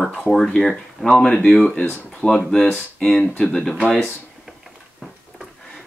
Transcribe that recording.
Cord here, and all I'm going to do is plug this into the device.